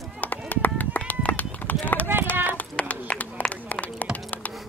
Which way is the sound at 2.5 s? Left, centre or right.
Left.